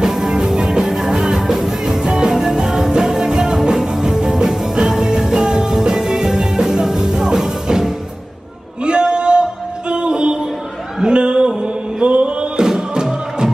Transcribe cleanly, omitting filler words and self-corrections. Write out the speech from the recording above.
No more.